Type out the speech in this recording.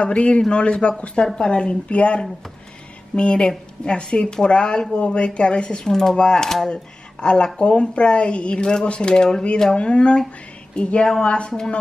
Abrir y no les va a costar para limpiarlo. Mire, así por algo, ve que a veces uno va a la compra y luego se le olvida uno y ya hace uno.